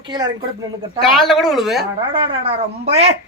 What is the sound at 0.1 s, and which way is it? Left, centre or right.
Speech, centre.